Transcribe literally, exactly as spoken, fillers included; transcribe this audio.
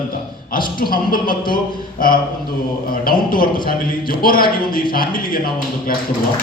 ಅಂತ. ಅಷ್ಟು ಹಂಬಲ್ ಮತ್ತು ಆ, ಒಂದು down to earth family. ಜೋರಾಗಿ ಒಂದು ಈ ಫ್ಯಾಮಿಲಿಗೆ ನಾವು ಒಂದು ಕ್ಲಾಪ್ ಕೊಡುವ.